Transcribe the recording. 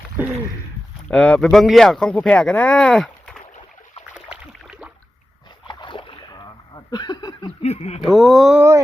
ไปเบิ่งเรียกของผู้แพ้กันนะ โอ้ย